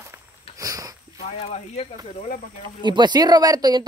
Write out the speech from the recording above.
Vaya vajilla, cacerola para que haga Y pues sí, Roberto, y entonces.